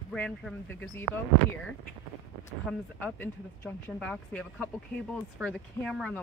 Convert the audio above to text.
Ran from the gazebo here, comes up into this junction box. We have a couple cables for the camera and the